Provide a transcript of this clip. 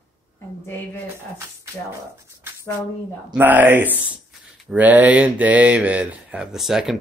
And David Stellino. Nice. Ray and David have the second